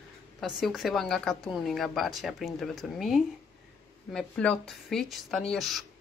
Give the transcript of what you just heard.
Pasi u ktheva nga katuni, nga bahçja e prindërve të mi, me plot fiq, tani është.